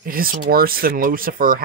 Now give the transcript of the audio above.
It is worse than Lucifer.